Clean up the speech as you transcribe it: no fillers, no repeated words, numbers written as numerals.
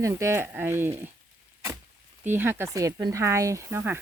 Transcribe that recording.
ตั้งแต่ไอ้ ตีฮักเกษตรเพิ่นไทยเนาะค่ะ